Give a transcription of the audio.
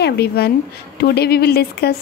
Everyone, today we will discuss